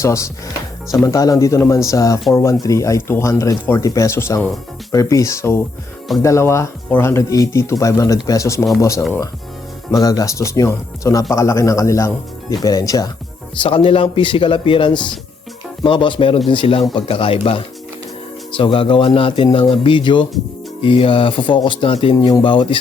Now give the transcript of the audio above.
Samantalang dito naman sa 413 ay 240 pesos ang per piece. So pag dalawa, 480 to 500 pesos, mga boss, ang magagastos nyo. So napakalaki ng kanilang diferensya. Sa kanilang physical appearance, mga boss, meron din silang pagkakaiba. So gagawa natin ng video, i-focus natin yung bawat isa.